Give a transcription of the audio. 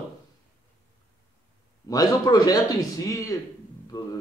Mas o projeto em si,